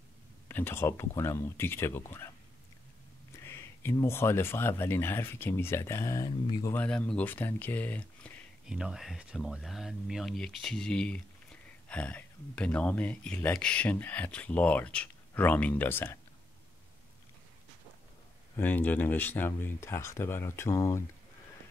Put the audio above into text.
انتخاب بکنم و دیکته بکنم. این مخالفا اولین حرفی که می‌زدن میگفتن که اینا احتمالا میان یک چیزی به نام election at large راه میندازن. اینجا نوشتم روی این تخته براتون.